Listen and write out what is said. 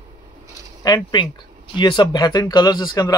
and pink, ये सब बेहतरीन कलर्स इसके अंदर।